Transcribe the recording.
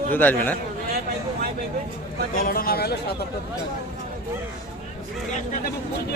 দুধ আসবে না?